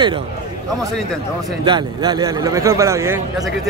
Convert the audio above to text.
Vamos a hacer el intento, vamos a hacer el intento. Dale, dale, dale. Lo mejor para hoy, ¿eh? Gracias, Cristian.